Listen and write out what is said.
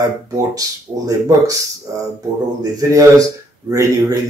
I bought all their books, bought all their videos. Really, really